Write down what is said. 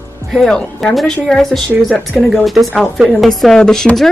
Pale. I'm gonna show you guys the shoes that's gonna go with this outfit. Okay, so the shoes are